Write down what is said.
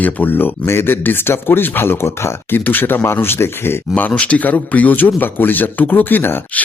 পড়ল। মেয়েদের ডিস্টার্ব করিস ভালো কথা, কিন্তু সেটা মানুষ দেখে, মানুষটি কারো প্রিয়জন বা কলিজার টুকরো কিনা।